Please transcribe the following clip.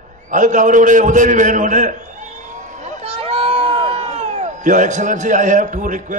அதுக்கு அவருடைய உதவி வேணும்னு. Your Excellency, I have two requests.